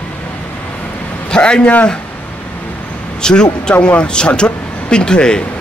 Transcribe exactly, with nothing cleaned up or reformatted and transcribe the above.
Thạch anh uh, sử dụng trong uh, sản xuất tinh thể.